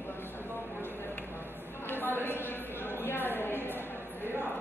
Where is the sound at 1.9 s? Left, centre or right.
Left.